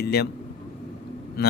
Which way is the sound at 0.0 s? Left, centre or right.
Left.